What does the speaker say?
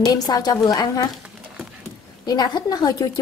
Nêm sao cho vừa ăn ha. Lina thích nó hơi chua.